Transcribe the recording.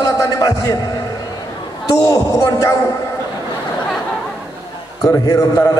Salatan di masjid. Tuh kebon cau. Keur hirup tara.